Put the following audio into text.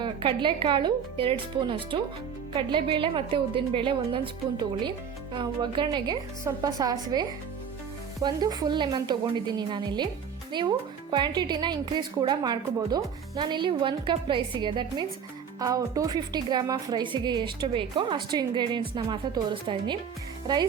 ಕಡಲೆಕಾಳು 2 ಸ್ಪೂನಷ್ಟು, ಕಡಲೆಬೇಳೆ ಮತ್ತು ಉದ್ದಿನಬೇಳೆ ಒಂದೊಂದು ಸ್ಪೂನ್ ತೊಗೊಳ್ಳಿ. ಒಗ್ಗರಣೆಗೆ ಸ್ವಲ್ಪ ಸಾಸಿವೆ, ಒಂದು ಫುಲ್ ಲೆಮನ್ ತೊಗೊಂಡಿದ್ದೀನಿ ನಾನಿಲ್ಲಿ. ನೀವು ಕ್ವಾಂಟಿಟಿನ ಇನ್ಕ್ರೀಸ್ ಕೂಡ ಮಾಡ್ಕೋಬೋದು. ನಾನಿಲ್ಲಿ 1 cup ರೈಸಿಗೆ, that means 250 gram of ರೈಸಿಗೆ ಎಷ್ಟು ಬೇಕೋ ಅಷ್ಟು ಇಂಗ್ರೀಡಿಯೆಂಟ್ಸ್ನ ಮಾತ್ರ ತೋರಿಸ್ತಾ ಇದ್ದೀನಿ. ರೈಸ್.